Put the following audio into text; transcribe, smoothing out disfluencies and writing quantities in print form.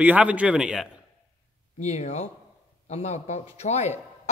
But you haven't driven it yet? Yeah, I'm now about to try it.